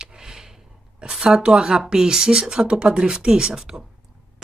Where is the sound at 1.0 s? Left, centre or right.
Centre.